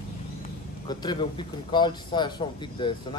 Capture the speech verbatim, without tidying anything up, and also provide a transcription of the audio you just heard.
Că trebuie un pic când calci să ai așa un pic de, să n-ai.